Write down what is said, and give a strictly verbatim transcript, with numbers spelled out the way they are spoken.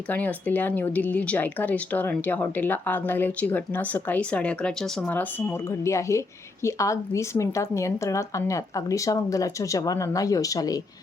ठिकाणी असलेल्या न्यू दिल्ली जायका रेस्टॉरंट या हॉटेलला आग लागल्याची घटना सकाळी साडे अकराच्या सुमारास समोर घडली आहे. ही आग वीस मिनिटात नियंत्रणात आणण्यात अग्निशामक दलाच्या जवानांना यश आले.